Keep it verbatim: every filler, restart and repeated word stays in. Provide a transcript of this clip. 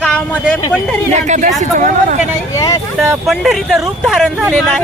गावामध्ये पंढरी नांदते, असं बरोबर का नाही? तर पंढरीचं रूप धारण झालेलं आहे.